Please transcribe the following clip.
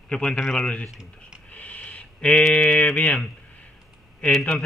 Que pueden tener valores distintos. Bien, entonces.